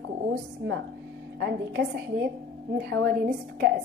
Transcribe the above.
كؤوس ماء. عندي كاس حليب من حوالي نصف كأس.